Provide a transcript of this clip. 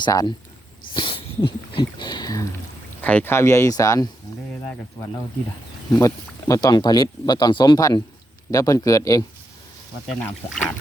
สาน ไข่คาเวียร์อีสาน ได้ได้กับส่วนเราที่ละ บ่ต้องผลิตบ่ต้องสมพันธุ์เดี๋ยวเพิ่นเกิดเอง ว่าแต่น้ำสะอาด